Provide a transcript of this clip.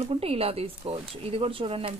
అనుకుంటే ఇలా తీసుకోవచ్చు. ఇది కూడా చూడండి.